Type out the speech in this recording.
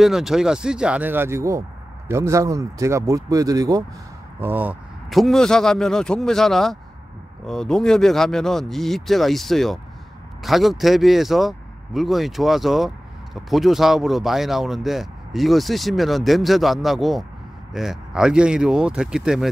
는 저희가 쓰지 않아 가지고 영상은 제가 못 보여드리고, 종묘사 가면은, 종묘사나 농협에 가면은 이 잎재가 있어요. 가격 대비해서 물건이 좋아서 보조 사업으로 많이 나오는데, 이걸 쓰시면은 냄새도 안 나고, 예, 알갱이로 됐기 때문에.